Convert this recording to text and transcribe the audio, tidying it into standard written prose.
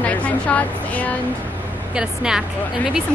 Nighttime shots and get a snack and maybe some